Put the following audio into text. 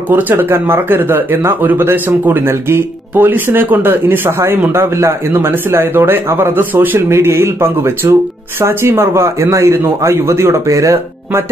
കുറിച്ചെടുക്കാൻ മറക്കരുത് എന്ന ഒരു ഉപദേശം കൂടി നൽകി. പോലീസിനെ കൊണ്ട് ഇനി സഹായമുണ്ടാവില്ല എന്ന് മനസ്സിലായതോടെ അവർ അത് സോഷ്യൽ മീഡിയയിൽ പങ്കുവച്ചു. സാച്ചി മർവ എന്നായിരുന്നു ആ യുവതിയുടെ പേര്.